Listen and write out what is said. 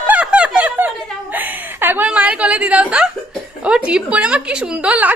একবার মায়ের কোলে দিয়ে দাও তো। ও টিপ পরে আমার কি সুন্দর।